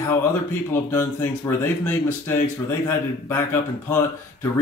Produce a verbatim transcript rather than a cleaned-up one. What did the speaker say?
How other people have done things where they've made mistakes, where they've had to back up and punt to